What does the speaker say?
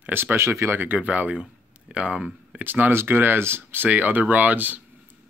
Especially if you like a good value. It's not as good as, say, other rods.